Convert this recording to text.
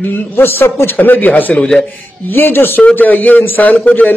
वो सब कुछ हमें भी हासिल हो जाए। ये जो सोच है, ये इंसान को जो है।